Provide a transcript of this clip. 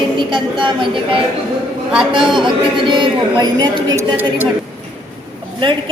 सैनिकांचा म्हणजे काय, आता अगदी म्हणजे महिन्यातून एकदा तरी ब्लड.